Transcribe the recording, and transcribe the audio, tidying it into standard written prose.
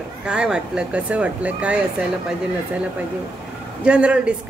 काय वाटलं, कसं वाटलं, काय असायला पाहिजे, नसायला पाहिजे, जनरल डिस्कशन.